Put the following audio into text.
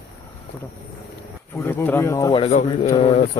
पुढे. मित्रांनो, वडगाव.